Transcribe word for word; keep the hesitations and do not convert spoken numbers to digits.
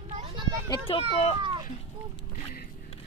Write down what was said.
Ito po.